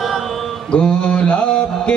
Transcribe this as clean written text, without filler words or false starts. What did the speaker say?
গোলাপ।